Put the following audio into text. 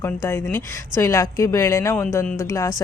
ಇದ್ದೀನಿ. ಸೊ ಇಲ್ಲಿ ಅಕ್ಕಿ ಬೇಳೆನ ಒಂದೊಂದು ಗ್ಲಾಸ್.